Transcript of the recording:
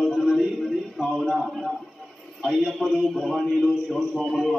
అవుతున్నది. కావున అయ్యప్పలు, భవానీలు, శివస్వాములు.